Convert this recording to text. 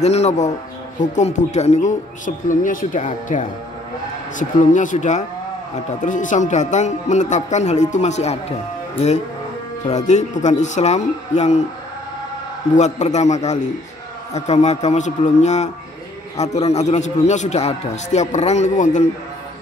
Ini napa? Hukum budak niku sebelumnya sudah ada. Sebelumnya sudah ada. Terus Islam datang menetapkan hal itu masih ada. Nggih. Berarti bukan Islam yang buat pertama kali. Agama-agama sebelumnya, aturan-aturan sebelumnya sudah ada. Setiap perang niku wonten.